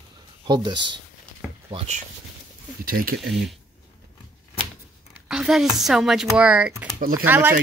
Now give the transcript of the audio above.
Hold this. Watch. You take it and you... Oh, that is so much work. But look how much I